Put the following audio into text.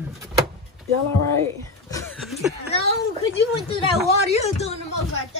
Y'all all right? No, because you went through that water. You were doing the most right there.